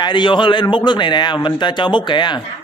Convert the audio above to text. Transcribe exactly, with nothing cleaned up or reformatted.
Ai đi vô lên múc nước này nè, mình ta cho múc kìa.